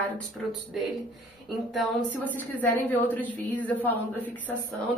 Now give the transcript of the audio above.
Dos produtos dele. Então, se vocês quiserem ver outros vídeos eu falando da fixação,